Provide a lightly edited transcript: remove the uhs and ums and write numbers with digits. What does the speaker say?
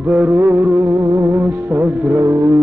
بەرۆر و سەدرە.